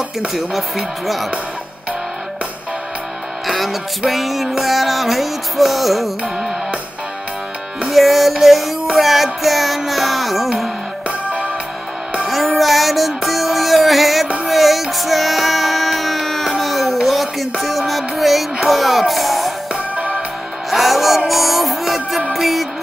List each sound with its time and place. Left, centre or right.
0.3 s music: centre
3.4 s music: centre
7.9 s music: centre
11.1 s music: right
12.5 s music: centre
19.7 s music: right
20.7 s music: centre